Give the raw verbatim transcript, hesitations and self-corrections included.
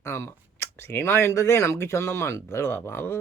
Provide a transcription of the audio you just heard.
ஆமாம், சினிமா என்பதே நமக்கு சொந்தமானது.